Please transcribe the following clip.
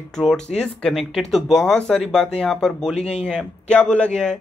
Electrodes is connected. तो बहुत सारी बातें यहाँ पर बोली गई हैं। क्या बोला गया है?